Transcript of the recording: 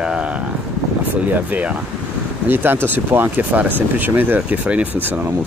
La follia vera. Ogni tanto si può anche fare semplicemente perché i freni funzionano molto.